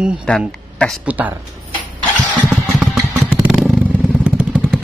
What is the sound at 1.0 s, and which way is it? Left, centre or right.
Speech, right.